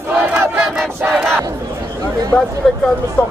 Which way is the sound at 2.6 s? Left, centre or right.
Centre.